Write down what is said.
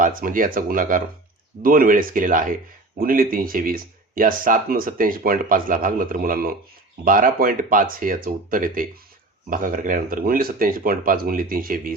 म्हणजे याचा गुणाकार दोन वेळेस केलेला आहे, गुणिले 320. या 7नं 87.5ला भागलं तर मुलांनो 12.5 हे याचं उत्तर येते. भागाकार केल्यानंतर गुणिले 87.5 गुणिले 320.